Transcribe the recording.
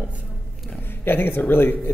Yeah, I think it's a really